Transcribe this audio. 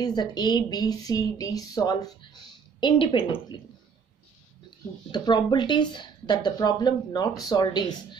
That A, B, C, D solve independently. The probabilities that the problem not solved is.